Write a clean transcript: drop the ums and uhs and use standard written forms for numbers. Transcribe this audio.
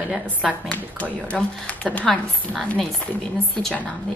Böyle ıslak mendil koyuyorum. Tabii hangisinden ne istediğiniz hiç önemli.